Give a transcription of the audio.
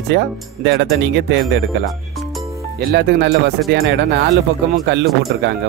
இந்த இடத்த நீங்கள் தேர்ந்தெடுக்கலாம். எல்லாத்துக்கும் நல்ல வசதியான இடம். 4 பக்கமும் கல் போட்டிருக்காங்க.